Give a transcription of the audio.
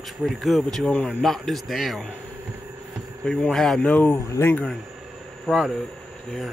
Looks pretty good, but you're gonna want to knock this down so you won't have no lingering product there.